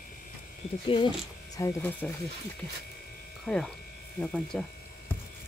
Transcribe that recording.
그래도 꽤 잘 들었어요. 이렇게 커요. 약간 짜.